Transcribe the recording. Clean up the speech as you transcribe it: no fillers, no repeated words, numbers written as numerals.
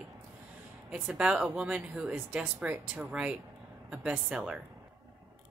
It's about a woman who is desperate to write a bestseller.